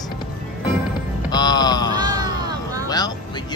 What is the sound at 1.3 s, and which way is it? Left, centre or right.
Music, centre.